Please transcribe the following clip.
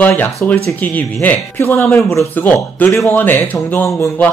약속을 지키기 위해 피곤함을 무릅쓰고 놀이공원에 정동원 군과